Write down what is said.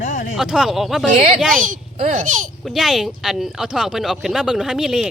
เอาทองออกมาเบิ่งคุณยาย เออ คุณยายอันเอาทองเพิ่นออกขึ้นมาเบิ่งหนูให้มีเลข